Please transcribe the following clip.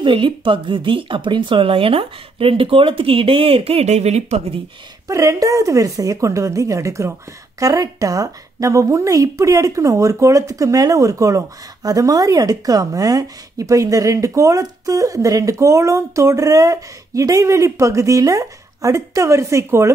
வெளி பகுதி அப்படின்னு சொல்லலாம். ஏன்னா ரெண்டு கோலத்துக்கு இடையே இருக்க இடைவெளி பகுதி. இப்போ ரெண்டாவது வரிசையை கொண்டு வந்து இங்கே அடுக்கிறோம். கரெக்டாக நம்ம முன்ன இப்படி அடுக்கணும், ஒரு கோலத்துக்கு மேலே ஒரு கோலம், அதை மாதிரி அடுக்காமல் இப்போ இந்த ரெண்டு கோலம் தொடுற இடைவெளி பகுதியில் அடுத்த வரிசை கோலம்.